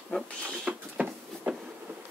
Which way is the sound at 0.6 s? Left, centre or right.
Right.